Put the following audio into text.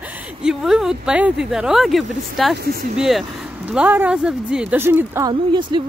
И вы вот по этой дороге, представьте себе, 2 раза в день, даже не... Ну если